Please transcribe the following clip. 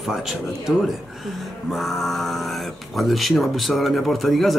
Faccia d'attore, ma quando il cinema ha bussato alla mia porta di casa.